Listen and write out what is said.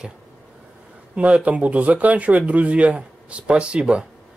На этом буду заканчивать, друзья. Спасибо.